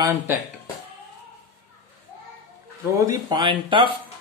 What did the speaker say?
Contact. Through the point of